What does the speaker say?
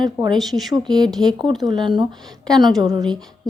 পরে শিশুকে ঢেকুর তোলানো কেন জরুরি?